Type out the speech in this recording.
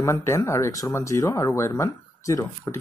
মান 10 আৰু এক্সৰ মান 0 আৰু ৱাইৰ মান 0। গতিকে।